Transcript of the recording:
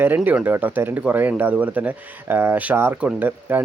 തെരണ്ടി ഉണ്ട് കേട്ടോ, തെരണ്ടി കുറേ ഉണ്ട്. അതുപോലെ തന്നെ ഷാർക്കുണ്ട്.